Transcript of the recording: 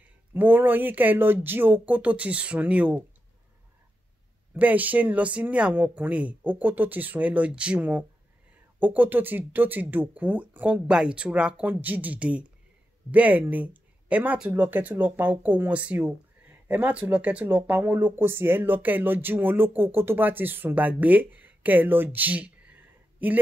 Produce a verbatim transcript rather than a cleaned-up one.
Mo rán yín kẹ́ ẹ lọ jí okó tó ti sùn ni o. Bẹ́ẹ̀ ṣe ń lọ sí ní àwọn ọkùnrin, okó tó ti sùn, ẹ lọ jí wọn. Okó tó ti tó ti dòkú, kán gba ìtura, kán jí dìde. Bẹ́ẹ̀ ni, ẹ má tún lọ kẹ́ tún lọ pa okó wọn sí o. Ẹ má tún lọ kẹ́ tún lọ pa wọ́n lóko sí. Ẹ lọ kẹ́ ẹ lọ jí wọn lóko. Okó tó bá ti sùn gbàgbé, kẹ́ ẹ lọ jí. Ilé.